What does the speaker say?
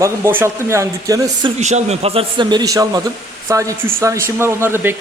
Bakın boşalttım yani dükkanı. Sırf iş almıyorum. Pazartesiden beri iş almadım. Sadece 2-3 tane işim var. Onlar da bekliyor.